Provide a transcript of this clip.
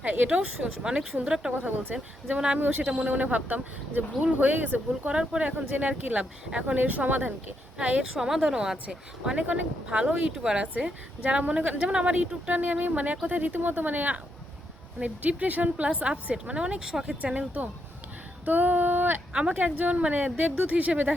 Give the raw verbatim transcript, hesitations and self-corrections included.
হ্যাঁ, এটাও অনেক সুন্দর একটা কথা বলছেন। যেমন আমিও সেটা মনে মনে ভাবতাম যে ভুল হয়ে গেছে, ভুল করার পরে এখন জেনে আর কী লাভ, এখন এর সমাধান কি? হ্যাঁ, এর সমাধানও আছে। অনেক অনেক ভালো ইউটিউবার আছে যারা মনে করেন, যেমন আমার ইউটিউবটা নিয়ে আমি মানে এক কথায় রীতিমতো মানে মানে depression plus upset, মানে অনেক শখের চ্যানেল তো। তো আমাকে একজন মানে দেবদূত হিসেবে দেখা।